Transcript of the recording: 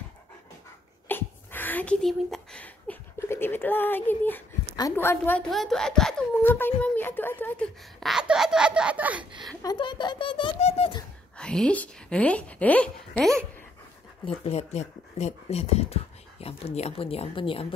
Lagi dia minta. Ibet-ibet lagi dia. Aduh, aduh, aduh, aduh, aduh, aduh, mau ngapain mami? Aduh, aduh, aduh. Aduh, aduh, aduh, aduh. Aduh, aduh, aduh, aduh, aduh, aduh. Lihat, lihat, lihat, lihat, lihat. Aduh, ya ampun, ya ampun, ya ampun, ya ampun.